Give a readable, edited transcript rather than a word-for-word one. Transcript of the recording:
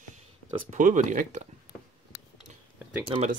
Das Pulver direkt an. Ich denke mir mal, das